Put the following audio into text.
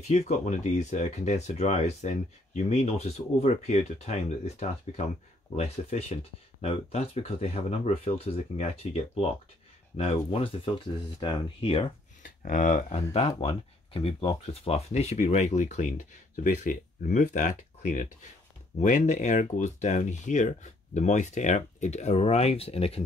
If you've got one of these condenser dryers, then you may notice over a period of time that they start to become less efficient. Now, that's because they have a number of filters that can actually get blocked. Now, one of the filters is down here, and that one can be blocked with fluff, and they should be regularly cleaned. So basically, remove that, clean it. When the air goes down here, the moist air, it arrives in a